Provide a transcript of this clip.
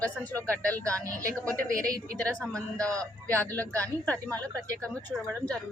గర్భసంచిలో గడ్డలు కానీ లేకపోతే వేరే ఇతర సంబంధ వ్యాధులకు కానీ ప్రతిమలో ప్రత్యేకంగా చూడడం జరుగుతుంది.